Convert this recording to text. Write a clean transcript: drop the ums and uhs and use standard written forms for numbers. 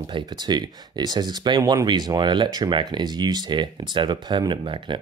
Paper 2. It says, explain one reason why an electromagnet is used here instead of a permanent magnet.